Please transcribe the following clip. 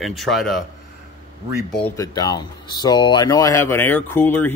And try to rebolt it down. So I know I have an air cooler